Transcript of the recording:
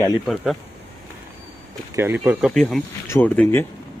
Caliper का, तो caliper का भी हम छोड़ देंगे।